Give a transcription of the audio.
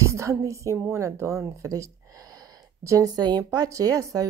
Doamne Simona, Doamne ferește. Gen să-i împace ea sau